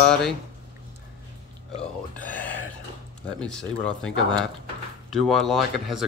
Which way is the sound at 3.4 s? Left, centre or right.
Centre.